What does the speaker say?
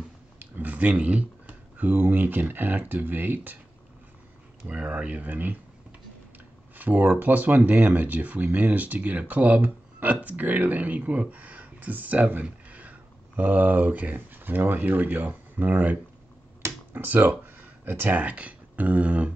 Vinny, who we can activate. Where are you, Vinny? For +1 damage if we manage to get a club that's greater than or equal to 7. Okay. Well, here we go. All right. So, attack.